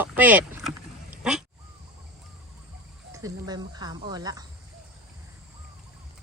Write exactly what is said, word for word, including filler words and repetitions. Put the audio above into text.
เป็ด ไป ขึ้นใบมะขามอ่อนละ